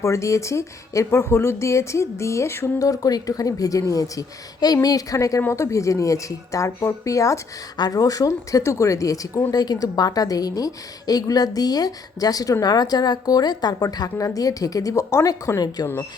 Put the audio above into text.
পরে দিয়েছি, এরপর হলুদ দিয়েছি, দিয়ে সুন্দর করে একটুখানি ভেজে নিয়েছি, এই মিনিট খানেকের মতো ভেজে নিয়েছি। তারপর পেঁয়াজ আর রসুন থেতু করে দিয়েছি, কোনোটাই কিন্তু বাটা দেইনি। এইগুলা দিয়ে জাস্ট একটু নাড়াচাড়া করে তারপর ঢাকনা দিয়ে ঢেকে দিব অনেকক্ষণের জন্য।